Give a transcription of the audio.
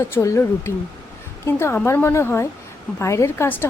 চললো রুটিন। কিন্তু আমার মনে হয় বাইরের কাজটা।